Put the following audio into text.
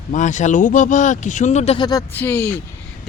মাশাআল্লাহ, ও বাবা কি সুন্দর দেখা যাচ্ছে।